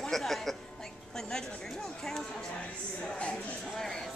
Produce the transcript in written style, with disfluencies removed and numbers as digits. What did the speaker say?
One guy, like nudged, like, are you okay? I was like, it's hilarious.